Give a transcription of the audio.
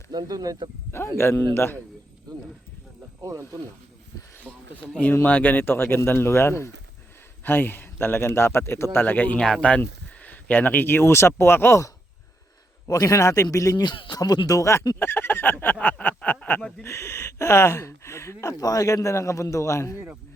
Nandun na ito. Ah, ganda. Doon na. Oh, nandun na. Yung mga ganito kagandang lugar. Ay, talagang dapat ito talaga ingatan. Kaya nakikiusap po ako. Huwag na natin bilhin yung kabundukan. Ah, napakaganda ng kabundukan. Ang hirap.